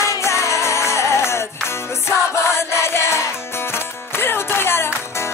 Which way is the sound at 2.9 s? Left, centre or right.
Left.